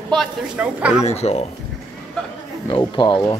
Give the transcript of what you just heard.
But there's no power. Everything's off. No power.